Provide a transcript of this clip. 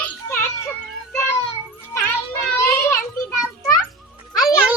দাও তো।